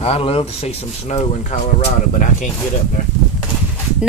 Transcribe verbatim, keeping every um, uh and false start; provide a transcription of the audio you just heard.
I'd love to see some snow in Colorado, but I can't get up there.